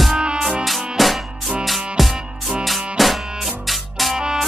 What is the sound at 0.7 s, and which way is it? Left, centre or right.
Music, centre.